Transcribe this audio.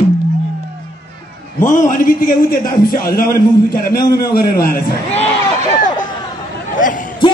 मोमो भन्ने बित्तिकै उता दासुसी हजुरआमाले मुख बिचाएर म्याउ म्याउ गरेर उहाँ रहेछ।